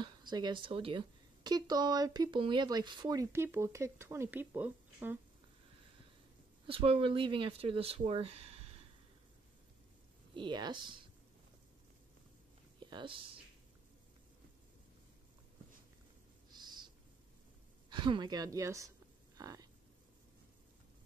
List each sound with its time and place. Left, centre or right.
0.0 s speech: centre
6.6 s speech: right
10.3 s speech: centre
12.9 s speech: centre
16.5 s owl: centre
17.8 s speech: centre
19.3 s a sound: centre